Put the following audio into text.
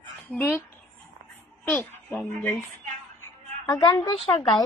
Slick Stick. Yan guys. Maganda siya guys.